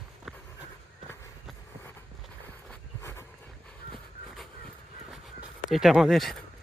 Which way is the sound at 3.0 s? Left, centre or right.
Left.